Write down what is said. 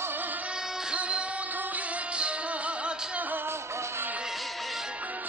금오도에 찾아왔네.